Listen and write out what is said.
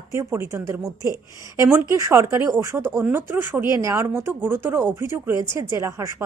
আত্মীয় পরিজনদের মধ্যে। এমনকি সরকারি ওষুধ অন্যত্র সরিয়ে নেওয়ার মতো গুরুতর অভিযোগ রয়েছে জেলা হাসপাতাল।